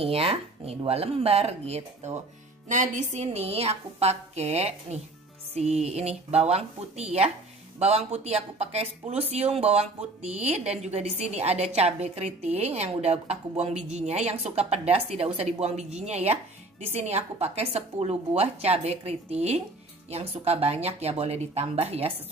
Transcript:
Ya, nih 2 lembar gitu. Nah, di sini aku pakai nih si ini bawang putih ya. Bawang putih aku pakai 10 siung bawang putih, dan juga di sini ada cabai keriting yang udah aku buang bijinya. Yang suka pedas tidak usah dibuang bijinya ya. Di sini aku pakai 10 buah cabai keriting. Yang suka banyak ya boleh ditambah ya.